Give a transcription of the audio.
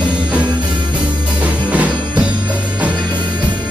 (no speech)